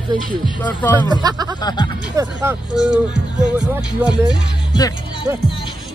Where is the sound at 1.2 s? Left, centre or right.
Centre.